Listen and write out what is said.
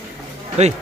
เฮ้ย